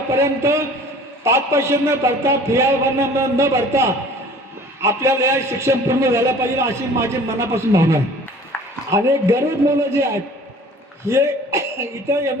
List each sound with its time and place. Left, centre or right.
0.1 s a man's voice: right